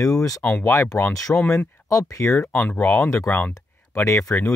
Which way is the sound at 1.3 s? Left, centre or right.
Left.